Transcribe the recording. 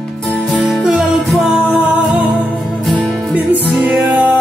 Lalpa min sia.